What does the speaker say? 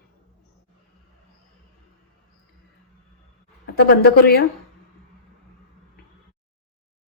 आता बंद करूया.